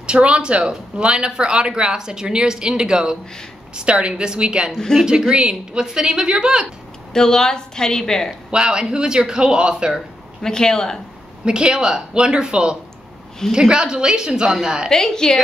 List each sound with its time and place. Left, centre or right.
0.0 s speech: right
4.7 s speech: centre
5.3 s speech: centre
7.2 s a woman's voice: centre
8.5 s speech: centre
10.4 s a woman's voice: centre
11.4 s speech: centre
14.9 s a woman's voice: centre